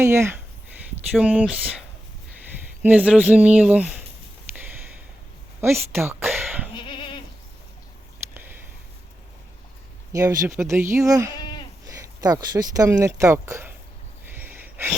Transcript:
Чомусь незрозуміло. Ось так. Я вже подоїла. Так, щось там не так.